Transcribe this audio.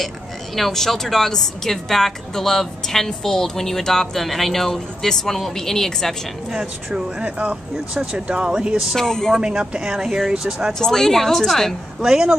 You know, shelter dogs give back the love tenfold when you adopt them, and I know this one won't be any exception. That's true. And oh, you're such a doll. And he is so warming up to Anna here. He's just, that's all he wants is to lay in a